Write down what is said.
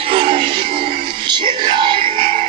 Jedi.